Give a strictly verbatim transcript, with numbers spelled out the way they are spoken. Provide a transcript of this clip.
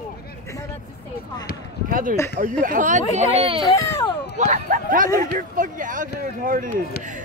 No, that's just say Tom. Catherine, are you actually retarded? Catherine, you're fucking actually retarded.